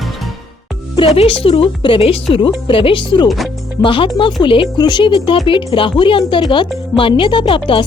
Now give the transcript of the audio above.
प्रवेश सुरू, प्रवेश सुरू, प्रवेश सुरू. महात्मा फुले कृषी विद्यापीठ राहुरी अंतर्गत मान्यता प्राप्त.